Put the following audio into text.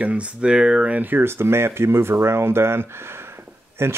There, and here's the map you move around on. And